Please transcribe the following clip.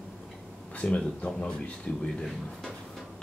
Same as the dog now, we still weigh them.